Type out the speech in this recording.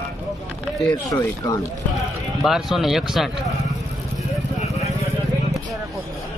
1391. 1261.